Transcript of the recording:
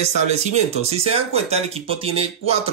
Establecimiento. Si se dan cuenta, el equipo tiene cuatro